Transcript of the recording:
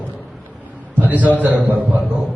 10 సంవత్సరాల పరిపాలన.